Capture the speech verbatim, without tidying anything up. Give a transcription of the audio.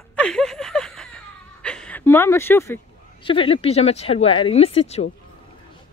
ماما شوفي شوفي على بيجامات شحال واعرين، مسي تشوف.